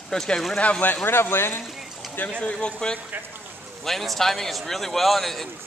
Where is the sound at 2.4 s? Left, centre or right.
Centre.